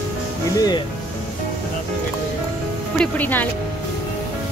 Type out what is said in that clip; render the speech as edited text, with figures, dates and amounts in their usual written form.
இது. புடி புடி நாளை.